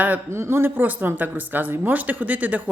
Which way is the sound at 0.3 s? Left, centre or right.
Right.